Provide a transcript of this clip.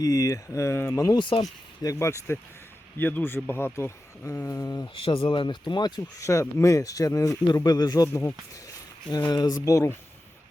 І Мануса. Як бачите, є дуже багато ще зелених томатів. Ми ще не робили жодного збору.